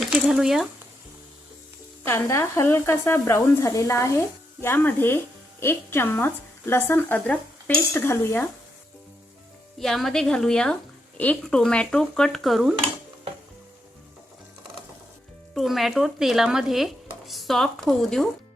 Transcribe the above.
मिरची घालूया. कांदा हलकासा ब्राऊन झालेला आहे. यामध्ये 1 चम्मच लसण अद्रक पेस्ट घालूया. यामध्ये घालूया एक टोमॅटो कट करून. टोमॅटो तेलामध्ये सॉफ्ट होऊ देऊ.